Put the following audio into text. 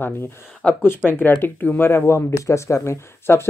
है। अब कुछ पैंक्रियाटिक ट्यूमर है वो हम डिस्कस कर लें। सबसे।